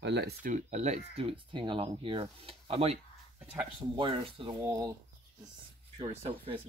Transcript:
I let it do its thing along here. I might attach some wires to the wall. It's purely south facing.